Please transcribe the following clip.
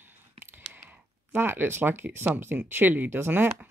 That looks like it's something chilly, doesn't it?